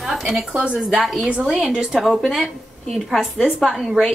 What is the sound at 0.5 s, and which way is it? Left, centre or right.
Speech, centre.